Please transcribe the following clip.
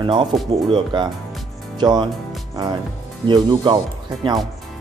Nó phục vụ được cho nhiều nhu cầu khác nhau.